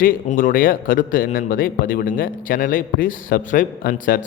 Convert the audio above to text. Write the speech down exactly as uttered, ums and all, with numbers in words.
உங்களுடைய கருத்து என்னென்பதை பதிவிடுங்க. சேனலை please subscribe and share.